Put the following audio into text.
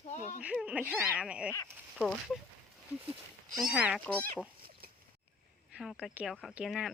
มันหาแม่เอ้ย ผู้ มันหากบผู้ เฮาก็เกี่ยวข้าวเกี่ยวน้ำ